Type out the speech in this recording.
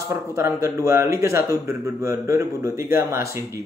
Putaran kedua Liga 1 2022-2023 masih di.